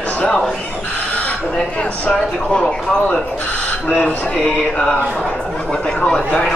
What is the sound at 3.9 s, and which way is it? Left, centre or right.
Speech, left.